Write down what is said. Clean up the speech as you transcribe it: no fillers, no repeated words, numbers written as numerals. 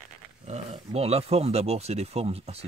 Bon, la forme d'abord, c'est des formes assez